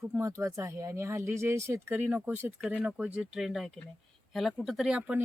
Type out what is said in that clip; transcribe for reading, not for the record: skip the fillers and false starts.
खूप महत्त्वाचं आहे. आणि हल्ली जे शेतकरी नको शेतकरी नको जे ट्रेंड आहे की नाही, ह्याला कुठंतरी आपण.